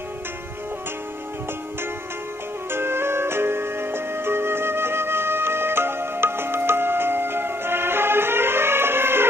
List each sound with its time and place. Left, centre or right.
2.7 s music: right